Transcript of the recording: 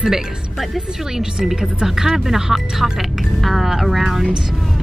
The biggest. But this is really interesting because it's kind of been a hot topic around